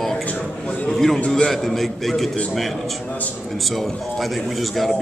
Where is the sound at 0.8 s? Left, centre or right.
Centre.